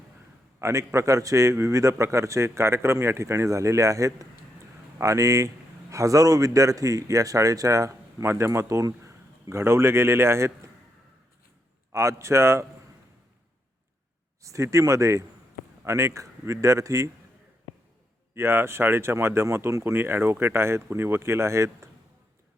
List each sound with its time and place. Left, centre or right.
0.6 s speech: right
11.9 s speech: right
14.4 s speech: right
18.3 s speech: right